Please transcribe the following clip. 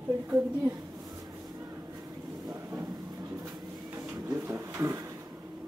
Только где? Где-то.